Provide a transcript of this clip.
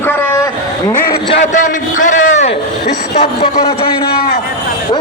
করে, নির্যাতন করে স্তব্ধ করা যায় না।